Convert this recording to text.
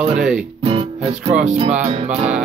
Holiday has crossed my mind.